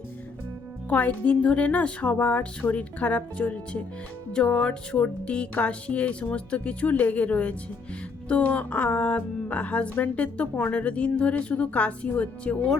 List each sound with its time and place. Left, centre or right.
0.9 s speech: left
2.4 s speech: left